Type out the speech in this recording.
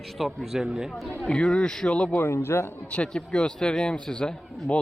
3 top 150. Yürüyüş yolu boyunca çekip göstereyim size.